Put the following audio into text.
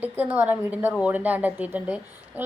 എന്ന് പറഞ്ഞാൽ വീടിന്റെ റോഡിന്റെ അങ്ങോട്ട് എത്തിയിട്ടുണ്ട്.